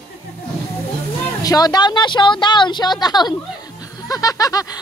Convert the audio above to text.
Showdown na, showdown, showdown.